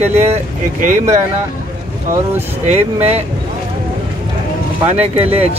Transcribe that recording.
के लिए एक एम रहना और उस एम में पाने के लिए।